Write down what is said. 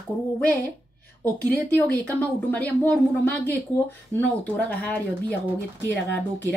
Korwo we ũkirĩte ũgĩka maũndũ marĩa moru mũno mangĩkwo, no ũtũraga harĩa ũthiaga ũgĩkĩraga andũ.